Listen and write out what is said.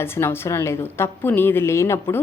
అవసరం లేదు. తప్పు నీది లేనప్పుడు.